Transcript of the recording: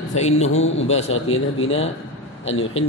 فإنه مباشرة يذهب إلى أن يحل.